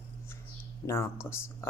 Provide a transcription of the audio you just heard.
ناقص.